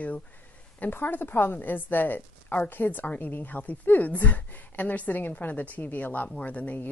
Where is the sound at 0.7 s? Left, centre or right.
Left.